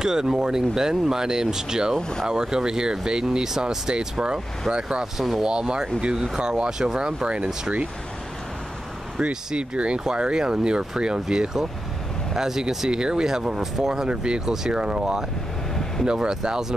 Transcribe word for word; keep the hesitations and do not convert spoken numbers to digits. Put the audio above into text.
Good morning, Ben. My name's Joe. I work over here at Vaden Nissan of Statesboro, right across from the Walmart and Goo Goo Car Wash over on Brandon Street. We received your inquiry on a newer pre-owned vehicle. As you can see here, we have over four hundred vehicles here on our lot and over a thousand.